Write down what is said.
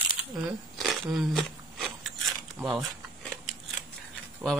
Wow. Wow.